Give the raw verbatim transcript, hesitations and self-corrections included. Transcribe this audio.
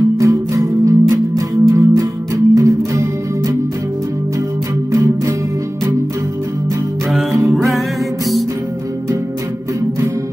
From rags.